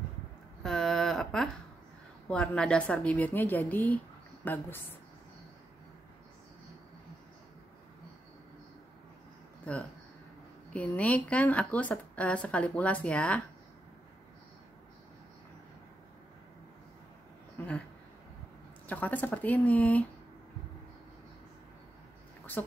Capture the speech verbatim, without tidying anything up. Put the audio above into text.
eh, apa warna dasar bibirnya jadi bagus. Tuh. Ini kan aku set, eh, sekali pulas ya. Nah, coklatnya seperti ini. Aku suka.